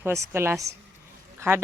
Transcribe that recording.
First class. ખાડા.